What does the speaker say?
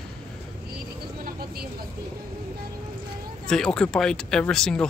They occupied every single